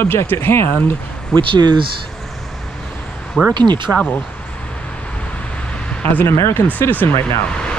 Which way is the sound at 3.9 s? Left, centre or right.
Right.